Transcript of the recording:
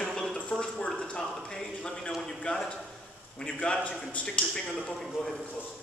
To look at the first word at the top of the page. Let me know when you've got it. When you've got it, you can stick your finger in the book and go ahead and close it.